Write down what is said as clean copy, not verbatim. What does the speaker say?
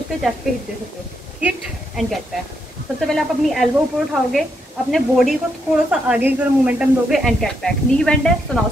उसके चेस्ट पे हिट दे सकते हो, hit and get back. सबसे पहले आप अपनी एल्बो ऊपर उठाओगे, अपने बॉडी को थोड़ा सा आगे की तरफ मोमेंटम दोगे and get back. Knee bend है, तो नाउ।